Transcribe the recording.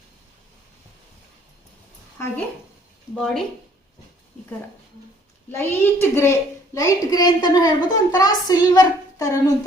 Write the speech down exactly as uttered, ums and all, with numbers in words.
ಹಾಗೆ ಬಾಡಿ ಈ ಥರ light grey, light grey ಅಂತಲೂ ಹೇಳ್ಬೋದು, ಒಂಥರ ಸಿಲ್ವರ್ ಥರನೂ ಅಂತ.